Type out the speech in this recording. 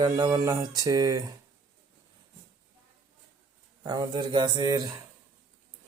রান্না বান্না হচ্ছে আমাদের গাছের।